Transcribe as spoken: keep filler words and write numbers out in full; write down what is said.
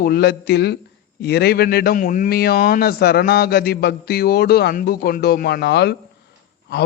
உள்ளத்தில் இறைவனிடம் உண்மையான சரணாகதி பக்தியோடு அன்பு கொண்டோமானால்.